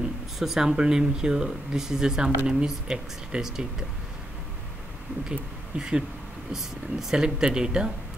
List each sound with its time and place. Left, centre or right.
0.4 s speech: centre
5.8 s speech: centre
7.2 s speech: centre